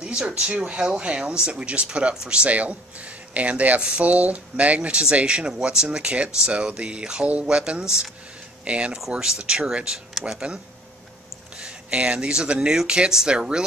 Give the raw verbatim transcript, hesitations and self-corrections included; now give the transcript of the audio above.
These are two Hellhounds that we just put up for sale, and they have full magnetization of what's in the kit, so the hull weapons and of course the turret weapon. And these are the new kits. They're really